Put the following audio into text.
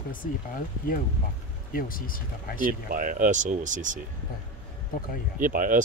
这是125吧，125 cc 的排气量， 125 cc，对，都可以啊。120。